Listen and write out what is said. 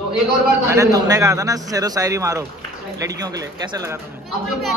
एक और बार मैंने तुमने कहा था ना शेरो शायरी मारो लड़कियों के लिए, कैसा लगा तुम्हें?